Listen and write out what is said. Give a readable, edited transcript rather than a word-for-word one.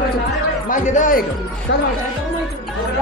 Mic दे दे एक।